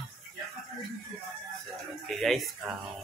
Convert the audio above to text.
So, okay guys,